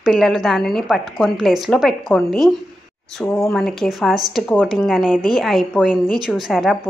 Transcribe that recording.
పిల్లలు దానిని పట్టుకొని ప్లేస్లో పెట్టుకోండి. సో మనకి ఫస్ట్ కోటింగ్ అనేది అయిపోయింది చూసారా.